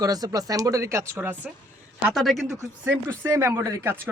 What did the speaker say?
করা আছে, plus embroidery কাজ করা আছে। হাতাটা কিন্তু খুব same to same embroidery কাজ করা।